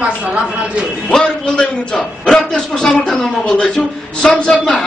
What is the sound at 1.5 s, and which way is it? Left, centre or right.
A man's voice, centre.